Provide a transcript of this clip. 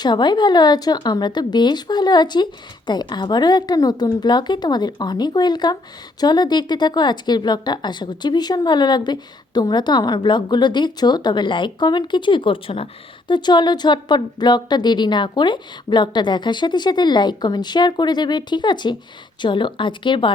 সবাই ভালো আছো, আমরা তো বেশ ভালো আছি। তাই আবারও একটা নতুন ব্লগে তোমাদের অনেক welcome. চলো দেখতে থাকো আজকের ব্লগটা, আশা করছি ভীষণ ভালো লাগবে। তোমরা তো আমার ব্লগগুলো দেখছো, তবে লাইক কমেন্ট কিছুই করছো না। তো চলো ঝটপট ব্লগটা দেরি না করে ব্লগটা দেখার সাথে সাথে like comment share করে দেবে, ঠিক আছে? চলো আজকের।